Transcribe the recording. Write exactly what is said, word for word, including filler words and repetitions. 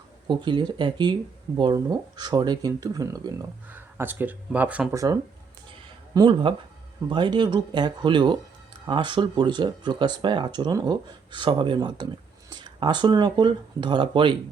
কোকিলের একই বর্ণ স্বরে কিন্তু ভিন্ন ভিন্ন। আজকের ভাব সম্প্রসারণ। মূল ভাব, বাইরের রূপ এক হলেও আসল পরিচয় প্রকাশ পায় আচরণ ও স্বভাবের মাধ্যমে। আসল নকল ধরা পড়েই।